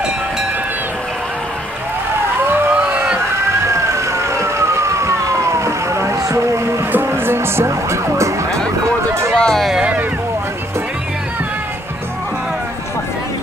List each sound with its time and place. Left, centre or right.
2.4 s emergency vehicle: right
3.6 s emergency vehicle: right
6.9 s speech: right
9.3 s a sound: centre
9.8 s boat: centre